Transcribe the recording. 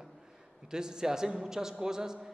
Entonces se hacen muchas cosas.